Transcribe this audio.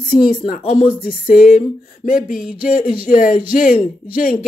Things na almost the same. Maybe Jane.